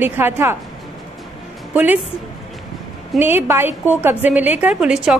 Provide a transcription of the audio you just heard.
लिखा था। पुलिस ने बाइक को कब्जे में लेकर पुलिस चौकी।